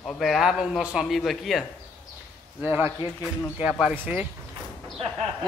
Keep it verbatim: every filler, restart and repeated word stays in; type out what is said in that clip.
Uberaba, o nosso amigo aqui, ó. Zé Vaqueiro, que ele não quer aparecer.